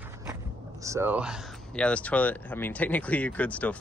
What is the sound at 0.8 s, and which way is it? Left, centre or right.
Speech, centre.